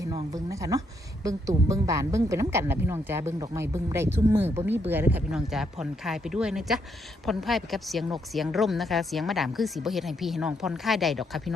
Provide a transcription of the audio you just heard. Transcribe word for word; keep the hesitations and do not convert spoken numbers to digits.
น้องเบิ่งนะคะเนาะเบิ่งตูมเบิ่งบานเบิ่งไปน้ำกันล่ะพี่น้องจ้าเบิ่งดอกไม้เบิ่งได้ซุ่มมือบ่มีเบื่อเลยค่ะพี่น้องจ้าผ่อนคลายไปด้วยนะจ๊ะผ่อนคลายไปกับเสียงนกเสียงร่มนะคะเสียงมาดามคือสีบ่เฮ็ดให้พี่ให้น้องผ่อนคลายได้ดอกค่ะพี่น้อง